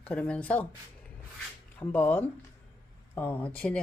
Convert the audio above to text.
그러면서 한번 진행.